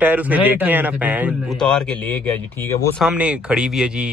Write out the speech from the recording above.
Tyre उसने देखे हैं ना, पैन उतार के ले गया जी, ठीक है। वो सामने खड़ी हुई है जी।